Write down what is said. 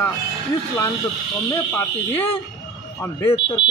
इस लाइन पे में पार्टी भी अंबेडकर।